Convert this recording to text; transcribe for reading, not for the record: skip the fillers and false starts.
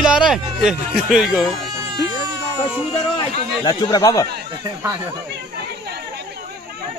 ला रहा है। ला चुप रह बाबा।